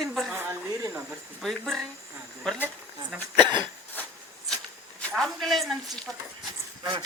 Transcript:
ಬರ್ರಿ. ಅಲ್ಲಿ ಇರಿ, ನಾ ಬರ್ತೀನಿ. ಬೇಗ ಬರ್ರಿ. ಬರ್ಲಿ, ನಮಸ್ತೆ. ಸ್ವಾಮಿಗಳೇ, ನನ್ನ.